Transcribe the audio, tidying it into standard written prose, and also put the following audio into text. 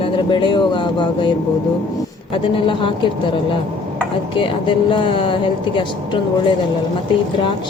ಅಂದರೆ ಬೆಳೆಯುವಾಗ ಇರ್ಬೋದು, ಅದನ್ನೆಲ್ಲ ಹಾಕಿರ್ತಾರಲ್ಲ, ಅದಕ್ಕೆ ಅದೆಲ್ಲ ಹೆಲ್ತಿಗೆ ಅಷ್ಟೊಂದು ಒಳ್ಳೆಯದಲ್ಲಲ್ಲ. ಮತ್ತು ಈ ದ್ರಾಕ್ಷಿ.